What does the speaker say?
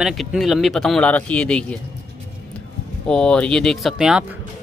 मैंने कितनी लंबी पतंग उड़ा रखी है, ये देखिए। और ये देख सकते हैं आप।